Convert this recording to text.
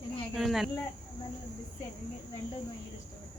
നല്ല നല്ല ഡിസൈൻ. എനിക്ക് രണ്ടും ഭയങ്കര ഇഷ്ടപ്പെട്ടു.